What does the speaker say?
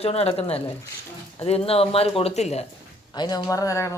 നടക്കുന്നതല്ലേ. അത് ഇന്ന് അവന്മാർ കൊടുത്തില്ല. അതിന് അവന്മാരുടെ നില.